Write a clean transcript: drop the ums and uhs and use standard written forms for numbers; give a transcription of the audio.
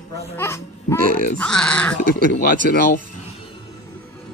Yes. Watch it off.